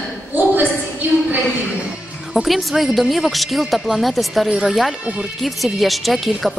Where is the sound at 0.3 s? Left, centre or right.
Right.